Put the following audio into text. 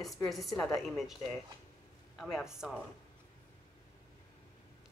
Spears, you still have that image there. And we have sound.